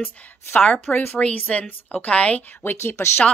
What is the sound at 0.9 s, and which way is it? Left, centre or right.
Speech, left.